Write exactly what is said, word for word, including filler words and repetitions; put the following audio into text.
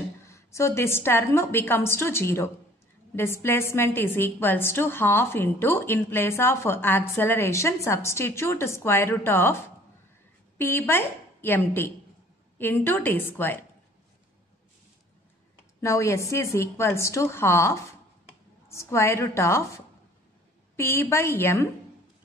So this term becomes to zero. Displacement is equals to half into, in place of acceleration, substitute square root of P by M T into t square. Now S is equals to half square root of P by M.